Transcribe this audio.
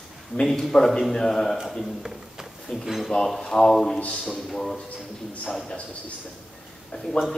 Many people have been thinking about how is SolidWorks inside Dassault Systèmes. I think one thing